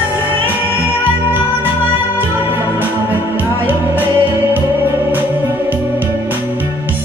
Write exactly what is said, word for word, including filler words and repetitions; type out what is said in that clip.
Iwan mo naman.